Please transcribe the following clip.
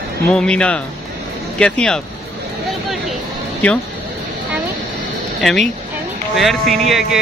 मोमिना, कैसी हैं आप? बिल्कुल ठीक। क्यों? एमी। तो यार सीन ये है कि।